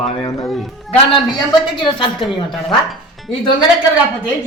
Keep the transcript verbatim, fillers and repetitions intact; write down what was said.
బాగానే ఉన్నది. గానా బియ్యం పోతే గిన్న సంతకం ఇవ్వమంటారా? ఈ దొంగ లెక్కలు కాకపోతే.